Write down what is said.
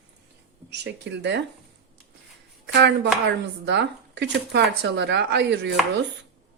Bu şekilde karnabaharımızı da küçük parçalara ayırıyoruz.